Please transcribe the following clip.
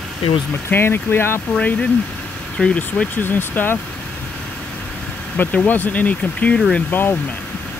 It was mechanically operated through the switches and stuff, but there wasn't any computer involvement.